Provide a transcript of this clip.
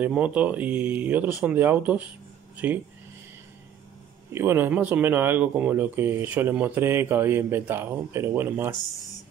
De moto y otros son de autos, ¿sí? Y bueno, es más o menos algo como lo que yo les mostré que había inventado, pero bueno, más.